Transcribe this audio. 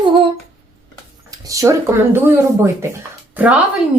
Що рекомендую робити? Правильні.